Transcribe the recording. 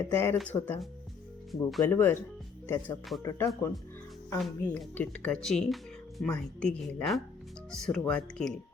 तयारच होता. गुगलवर त्याचा फोटो टाकून आम्ही या कीटकाची माहिती घ्यायला सुरुवात केली.